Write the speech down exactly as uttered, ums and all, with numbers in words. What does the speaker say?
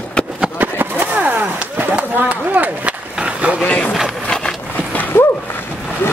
Yeah. Good. Good game. Woo.